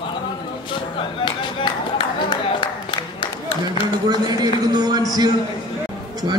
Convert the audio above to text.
2 run കൂടെ നേടിയെടുക്കുന്നു അൻസീർ.